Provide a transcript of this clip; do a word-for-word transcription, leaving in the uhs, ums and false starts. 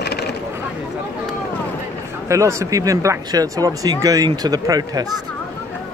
There are lots of people in black shirts who are obviously going to the protest.